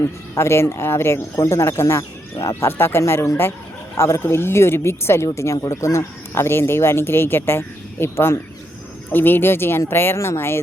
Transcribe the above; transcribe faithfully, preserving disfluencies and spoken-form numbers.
അവരെ അവരെ കൊണ്ടു നടക്കുന്ന ഭർത്താക്കന്മാരുണ്ട്. അവർക്ക് വലിയൊരു ബിഗ് സല്യൂട്ട് ഞാൻ കൊടുക്കുന്നു. അവരെയും ദൈവം അനുഗ്രഹിക്കട്ടെ. ഇപ്പം ഈ വീഡിയോ ചെയ്യാൻ പ്രേരണമായത്.